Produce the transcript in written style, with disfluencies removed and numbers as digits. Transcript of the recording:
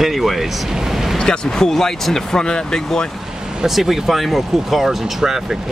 Anyways, it's got some cool lights in the front of that big boy. Let's see if we can find any more cool cars in traffic.